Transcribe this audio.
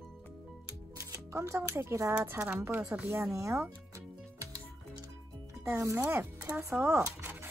검정색이라 잘 안 보여서 미안해요. 그 다음에 펴서.